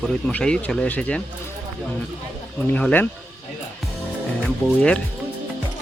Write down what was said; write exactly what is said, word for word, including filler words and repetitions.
পুরোহিত মশাই চলে এসেছেন। উম, উনি হলেন আহ, বউয়ের।